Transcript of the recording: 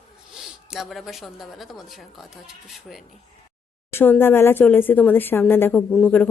তারপর আবার সন্ধ্যাবেলা তোমাদের সঙ্গে কথা হচ্ছে, একটু শুয়ে নিই। সন্ধ্যাবেলা চলে এসেছি তোমাদের সামনে। দেখো বুনু কিরকম।